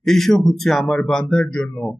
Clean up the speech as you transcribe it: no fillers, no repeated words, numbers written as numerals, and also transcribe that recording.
এইসব হচ্ছে আমার বান্দার জন্য।